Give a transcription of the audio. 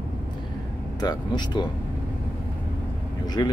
Так, ну что, неужели